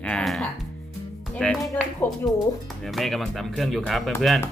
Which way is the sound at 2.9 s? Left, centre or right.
Centre.